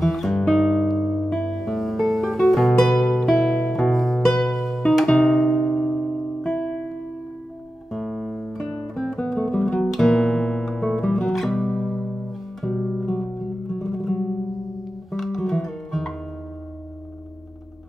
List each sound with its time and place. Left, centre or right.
0.0 s guitar: centre
0.4 s music: centre
7.9 s guitar: centre
10.9 s music: centre
15.0 s guitar: centre